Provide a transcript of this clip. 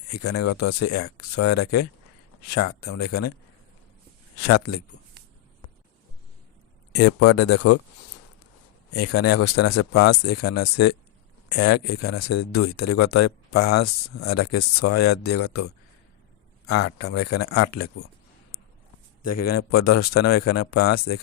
এখানে কত আছে? 1, 6 আর একে 7, আমরা এখানে 7 লিখব। এরপরে দেখো এখানে একক স্থানে আছে 5, এখানে আছে 1, এখানে আছে 2, তাহলে কত হয়? 5 আর একে 6 আর দিয়ে কত? 8, আমরা এখানে 8 লিখব। দেখ এখানে দশ স্থানেও এখানে 5।